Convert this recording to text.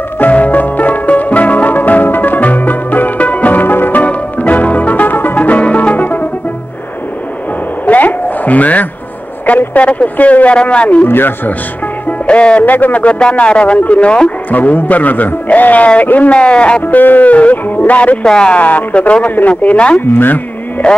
Ναι. Ναι. Καλησπέρα σας κύριε Γιαραμάνη. Γεια σας. Λέγομαι Γκοντάνα Αραβαντινού. Από πού παίρνετε; Είμαι από τη Λάρισα, στον δρόμο στην Αθήνα. Ναι.